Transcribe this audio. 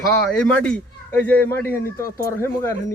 হ্যাঁ, এই মাটি, এই যে এই মাটি হেনি তো তোর হেমগার হেনি।